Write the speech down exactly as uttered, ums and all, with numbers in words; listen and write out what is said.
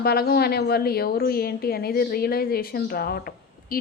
బలగం అనేవాళ్ళు ఎవరు ఏంటి అనేది రియలైజేషన్ రావటం. ఈ.